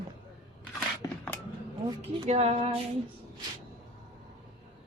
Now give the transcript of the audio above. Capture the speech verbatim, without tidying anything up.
Okay, guys.